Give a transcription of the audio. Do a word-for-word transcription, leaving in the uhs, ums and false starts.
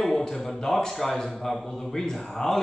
Water, but dark skies above, or the winds howling.